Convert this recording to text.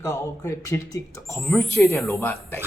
그래, 빌딩, 또 건물주에 대한 로망 딱.